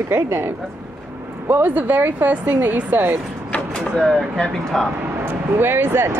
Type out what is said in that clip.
A great name. What was the very first thing that you sewed? It was a camping tarp. Where is that